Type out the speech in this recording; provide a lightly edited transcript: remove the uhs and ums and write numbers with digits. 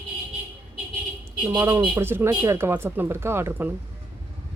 இந்த மாடல் உங்களுக்கு பிடிச்சிருக்குன்னா கீழே இருக்க வாட்ஸ்அப் நம்பருக்கு ஆர்டர் பண்ணுங்கள்.